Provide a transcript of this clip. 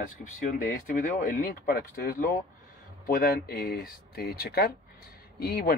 Descripción de este video el link para que ustedes lo puedan checar. Y bueno.